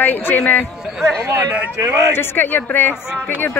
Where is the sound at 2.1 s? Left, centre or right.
Left.